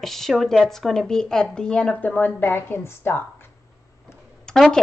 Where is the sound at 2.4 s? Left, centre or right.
Left.